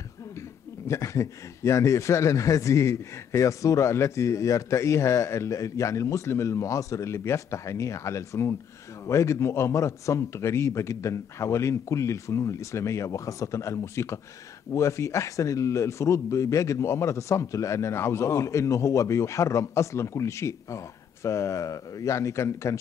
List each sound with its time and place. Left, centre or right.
0.8 s a man's voice: left